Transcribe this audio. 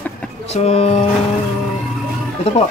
So, ito po.